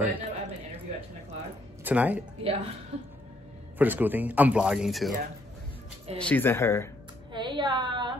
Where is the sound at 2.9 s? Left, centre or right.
Centre.